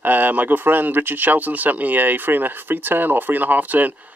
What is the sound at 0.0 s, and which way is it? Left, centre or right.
Speech, right.